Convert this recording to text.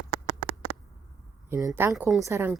얘는 땅콩 사랑.